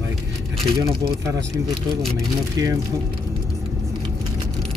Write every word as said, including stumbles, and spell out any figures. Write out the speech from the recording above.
Es que yo no puedo estar haciendo todo al mismo tiempo.